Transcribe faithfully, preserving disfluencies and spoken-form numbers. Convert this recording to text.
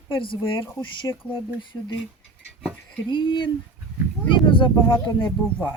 Тепер зверху ще кладу сюди хрін. Хріну забагато не буває.